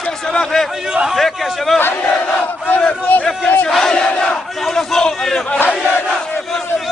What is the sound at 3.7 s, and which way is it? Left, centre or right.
Crowd, centre.